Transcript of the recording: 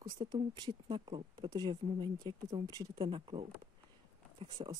Zkuste tomu přijít na kloub, protože v momentě, kdy tomu přijdete na kloub, tak se o